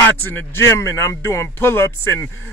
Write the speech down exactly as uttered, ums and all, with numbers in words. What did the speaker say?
In the gym and I'm doing pull-ups and